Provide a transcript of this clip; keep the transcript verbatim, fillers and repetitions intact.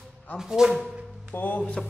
Ampun. Oh,